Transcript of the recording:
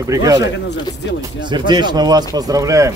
Бригады. Сердечно вас поздравляем.